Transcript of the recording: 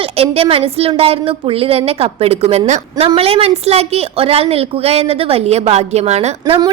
എന്റെ മനസ്സിലുണ്ടായിരുന്നു പുള്ളി തന്നെ കപ്പെടുക്കുമെന്ന്. നമ്മളെ മനസ്സിലാക്കി ഒരാൾ നിൽക്കുക എന്നത് വലിയ ഭാഗ്യമാണ്. നമ്മുടെ